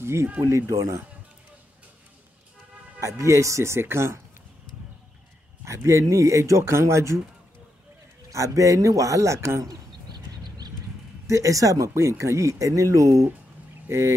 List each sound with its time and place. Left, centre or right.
0.0 s speech: right
3.0 s speech: right
5.7 s speech: right
8.3 s speech: right
10.0 s a sound: right
11.2 s speech: right
13.8 s speech: right